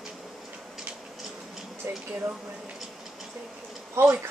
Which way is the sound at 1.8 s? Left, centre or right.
Right.